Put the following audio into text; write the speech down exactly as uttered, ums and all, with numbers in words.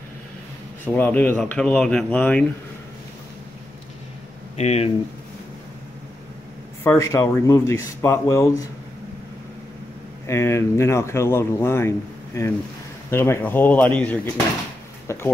So what I'll do is I'll cut along that line, and first I'll remove these spot welds, and then I'll cut along the line, and that'll make it a whole lot easier getting that, that quarter.